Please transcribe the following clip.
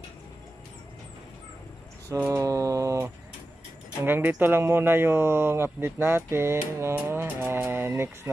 So hanggang dito lang muna yung update natin, no? Next na.